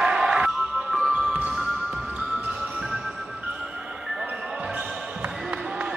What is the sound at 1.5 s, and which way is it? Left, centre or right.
Music, centre.